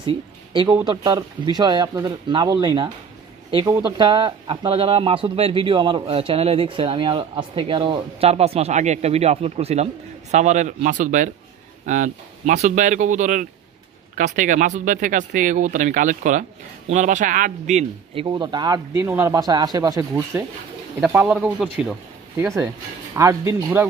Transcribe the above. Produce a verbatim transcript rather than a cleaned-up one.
এই কবুতরটার বিষয়ে আপনাদের না বললেই না। এই কবুতরটা আপনারা যারা মাসুদ ভাইয়ের ভিডিও আমার চ্যানেলে দেখছেন, আমি আর আজ থেকে আরও চার পাঁচ মাস আগে একটা ভিডিও আপলোড করছিলাম সাভারের মাসুদ ভাইয়ের মাসুদ ভাইয়ের কবুতরের কাছ থেকে, মাসুদ ভাইয়ের কাছ থেকে এই কবুতর আমি কালেক্ট করা। ওনার বাসায় আট দিন এই কবুতরটা আট দিন ওনার বাসায় আশেপাশে ঘুরছে। এটা পাল্লার কবুতর ছিল, ঠিক আছে? আট দিন ঘোরা।